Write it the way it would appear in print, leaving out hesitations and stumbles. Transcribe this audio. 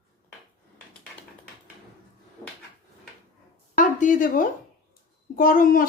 আর দিয়ে দেব গরম মশলা।